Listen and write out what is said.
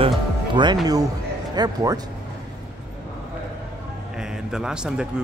Brand new airport. And the last time that we